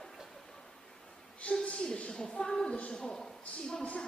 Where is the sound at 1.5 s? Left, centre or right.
Left.